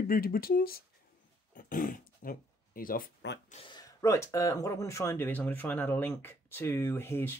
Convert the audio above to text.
Broody Buttons. Oh, he's off. Right. Right, what I'm going to try and do is I'm going to try and add a link to his